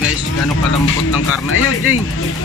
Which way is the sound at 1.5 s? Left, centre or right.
Left.